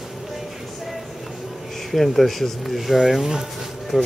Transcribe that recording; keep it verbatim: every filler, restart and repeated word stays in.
Święta się zbliżają. To